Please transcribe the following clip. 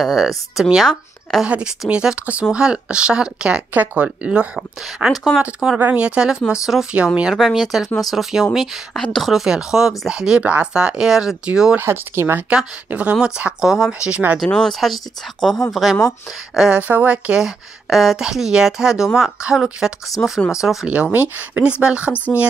600، هذيك 600 الف تقسموها الشهر ككل. اللحوم عندكم عطيتكم 400 الف مصروف يومي، 400 الف مصروف يومي راح تدخلوا فيها الخبز، الحليب، العصائر، الديول، حاجات كيما هكا اللي vraiment تسحقوهم، حشيش معدنوس، حاجات تسحقوهم vraiment، فواكه، تحليات، هادوما حاولوا كيف تقسموا في المصروف اليومي. بالنسبة ل 500.